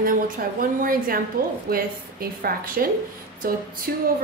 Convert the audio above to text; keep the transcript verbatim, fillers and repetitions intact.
And then we'll try one more example with a fraction. So two over